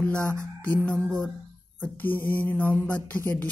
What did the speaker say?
3 November থেকে।